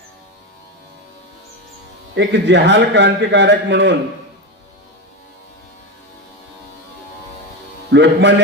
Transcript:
एक जहाल क्रांतिकारक म्हणून लोकमान्य.